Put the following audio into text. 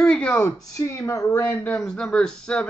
Here we go, Team Randoms number 7.